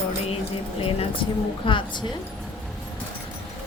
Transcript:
এই যে প্লেন আছে, মুখা আছে।